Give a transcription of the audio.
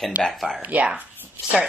Can backfire. Yeah. Start.